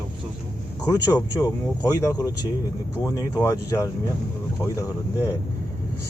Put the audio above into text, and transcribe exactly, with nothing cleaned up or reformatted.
없어서. 그렇죠, 없죠. 뭐 거의 다 그렇지. 근데 부모님이 도와주지 않으면 뭐 거의 다 그런데.